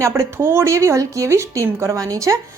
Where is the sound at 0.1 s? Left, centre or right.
Right.